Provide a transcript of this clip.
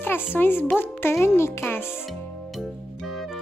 Ilustrações botânicas.